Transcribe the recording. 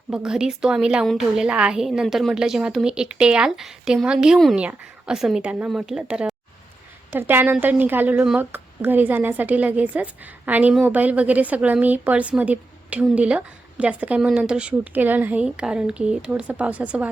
घरीच तो आम्ही लावून ठेवलेला आहे. नंतर म्हटलं जेव्हा तुम्ही एकटे याल तेव्हा घेऊन या, असं मी त्यांना म्हटलं. तर तर त्यानंतर निघालेलो मग घरी जाण्यासाठी लगेचच आणि मोबाईल वगैरे सगळं मी पर्समध्ये ठेवून दिलं. जास्त काही मग नंतर शूट केलं नाही, कारण की थोडंसं पावसाचं.